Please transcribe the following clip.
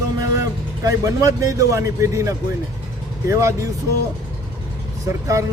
અમે હવે કાંઈ બનવા જ નહીં દઉં આની પેઢીના કોઈને. એવા દિવસો સરકાર.